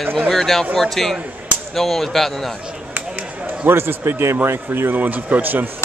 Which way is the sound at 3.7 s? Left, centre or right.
Right.